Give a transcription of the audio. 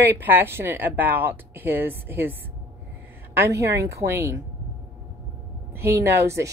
Very passionate about his, I'm hearing queen. He knows that.